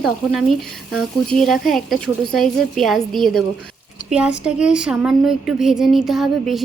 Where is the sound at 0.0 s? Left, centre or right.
Centre.